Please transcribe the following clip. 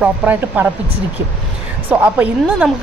പ്രോപ്പറായിട്ട് പറപ്പിച്ചിരിക്കും. സോ അപ്പോൾ ഇന്ന് നമുക്ക്